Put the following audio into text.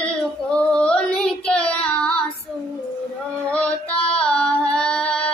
खून के आंसू रोता है।